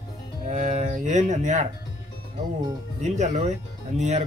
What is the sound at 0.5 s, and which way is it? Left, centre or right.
Cattle, right.